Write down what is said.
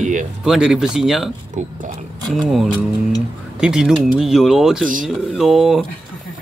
Iya. Bukan dari besinya? Bukan. Oh, di dinumi yo lo, lo.